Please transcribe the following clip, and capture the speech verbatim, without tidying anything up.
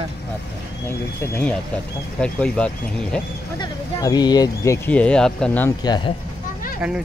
आता नहीं, वैसे नहीं आता था, खैर कोई बात नहीं है। अभी ये देखिए, आपका नाम क्या है? अनुज।